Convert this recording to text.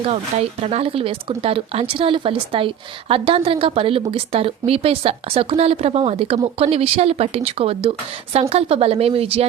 ఉంటాయి. ప్రణాళికలు వేసుకుంటారు. అంచనాలు ఫలిస్తాయి. అర్ధాంతరంగా పనులు ముగిస్తారు. మీపై శకునాల ప్రభావం అధికము. కొన్ని విషయాలు పట్టించుకోవద్దు. సంకల్ప బలమే మీ విజయానికి.